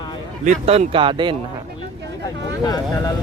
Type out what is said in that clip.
Little Garden นะฮะ